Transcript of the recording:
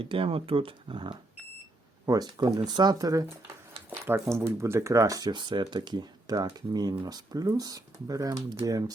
Йдемо тут. Ага. Ось конденсатори. Так, мабуть, буде краще все-таки. Так, мінус, плюс. Беремо, дивимося.